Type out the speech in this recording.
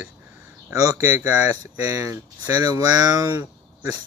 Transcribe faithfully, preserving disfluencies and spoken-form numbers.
Okay, guys, and second round.